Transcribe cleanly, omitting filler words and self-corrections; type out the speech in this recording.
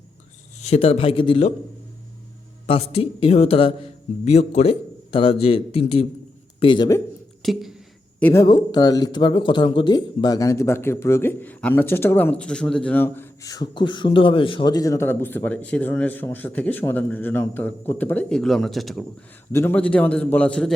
সে তার ভাইকে দিল 5টি। এভাবে তারা বিয়োগ করে তারা যে 3টি পেয়ে যাবে। ঠিক এভাবেও তারা লিখতে পারবে কথার অঙ্ক দিয়ে বা গাণিতিক বাক্যের প্রয়োগে। আমরা চেষ্টা করবো আমাদের ছোটো সময় যেন খুব সুন্দরভাবে সহজেই যেন তারা বুঝতে পারে, সেই ধরনের সমস্যা থেকে সমাধান যেন তারা করতে পারে, এগুলো আমরা চেষ্টা করব। 2 নম্বর যেটি আমাদের বলা ছিল যে।